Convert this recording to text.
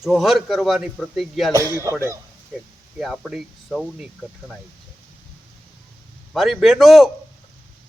જોહર કરવાની પ્રતિજ્ઞા લેવી પડે એ આપણી સૌની કઠણાઈ છે. મારી બહેનો.